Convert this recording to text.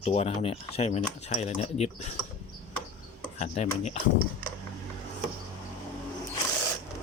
ตัวนะครับเนี่ยใช่ไหมเนี่ยใช่แล้วเนี่ยยึด ขันได้ไหมเนี่ย